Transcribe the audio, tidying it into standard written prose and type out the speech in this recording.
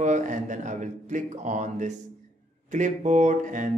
And then I will click on this clipboard, and